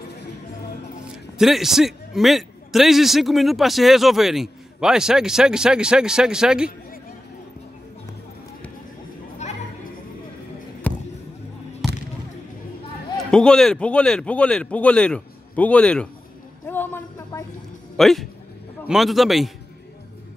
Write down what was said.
3 e 5 minutos para se resolverem. Vai, segue, segue, segue, segue, segue, segue. Pro goleiro, pro goleiro, pro goleiro, pro goleiro, pro goleiro. Eu mando pro meu pai. Oi? Mando também.